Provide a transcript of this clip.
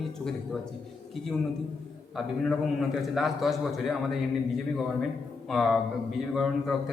চোখে দেখতে পাচ্ছি। কী কী উন্নতি? আর বিভিন্ন রকম উন্নতি আছে। লাস্ট 10 বছরে আমাদের BJP government তরফ থেকে।